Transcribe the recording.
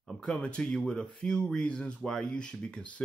I'm coming to you with a few reasons why you should be considering.